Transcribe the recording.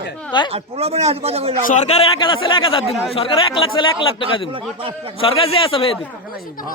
তাই? আর পোলা মানে আছে কথা কইলাম। সরকারে 1000 ছেলে 1000 দিব, সরকারে 1 লাখ ছেলে 1 লাখ টাকা দিব, সরকার যে আছে ভাই দিব।